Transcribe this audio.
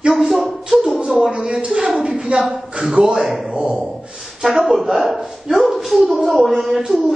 여기서 to 동사 원형이냐 to have pp냐 그거예요. 잠깐 볼까요? 여러분, to 동사 원형이냐 to.